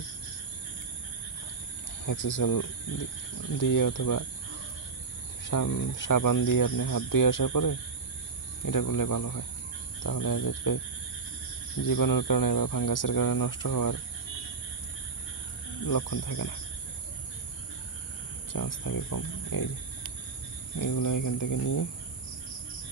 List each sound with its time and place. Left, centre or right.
2.0 s speech: left
5.4 s speech: left
11.8 s speech: left
15.9 s speech: left
18.5 s speech: left
20.8 s speech: left